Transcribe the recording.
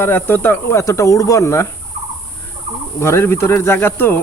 আর এতটা উর্বর না, ঘরের ভিতরের জায়গা তো।